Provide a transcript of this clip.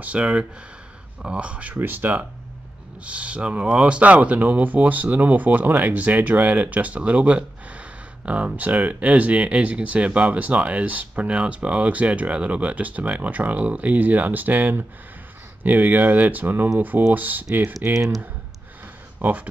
So, should we start somewhere? Well, I'll start with the normal force. So the normal force, I'm going to exaggerate it just a little bit. So as you can see above, it's not as pronounced, but I'll exaggerate a little bit just to make my triangle a little easier to understand. Here we go, that's my normal force, Fn, off to